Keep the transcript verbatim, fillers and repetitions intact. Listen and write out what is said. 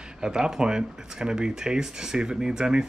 At that point, it's gonna be taste, see if it needs anything.